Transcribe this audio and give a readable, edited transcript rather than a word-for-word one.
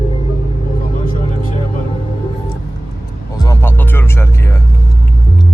O zaman şöyle bir şey yaparım. O zaman patlatıyorum şarkıyı ya.